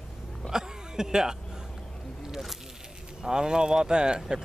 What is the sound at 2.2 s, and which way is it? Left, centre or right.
Snake, centre.